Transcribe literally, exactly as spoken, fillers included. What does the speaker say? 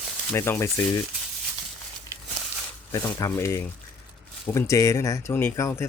ไม่ต้องไปซื้อ ไม่ต้องทำเองโอ้เป็นเจด้วยนะ ช่วงนี้เข้าเท